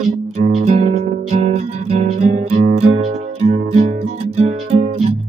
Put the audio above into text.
(no speech)